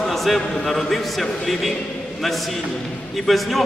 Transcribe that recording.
На землю, народився в хліві на сіні, і без нього.